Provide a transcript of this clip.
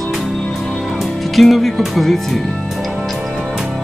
Тільки нові композиції.